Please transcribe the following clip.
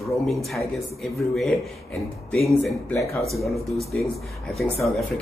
Roaming tigers everywhere and things and blackouts and all of those things. I think South Africa.